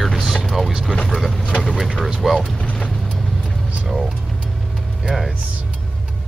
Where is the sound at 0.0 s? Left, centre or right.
Centre.